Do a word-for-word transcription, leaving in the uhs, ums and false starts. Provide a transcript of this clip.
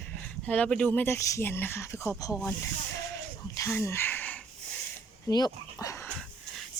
แล้วเราไปดูแม่ตะเคียนนะคะ ไปขอพร ของท่าน อันนี้